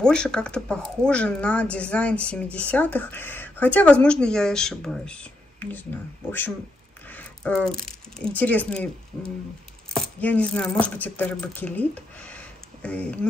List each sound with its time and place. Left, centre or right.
0.0 s speech: centre
7.1 s speech: centre
9.9 s speech: centre